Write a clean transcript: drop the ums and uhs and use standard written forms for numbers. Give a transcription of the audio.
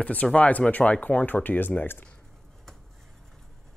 If it survives, I'm going to try corn tortillas next.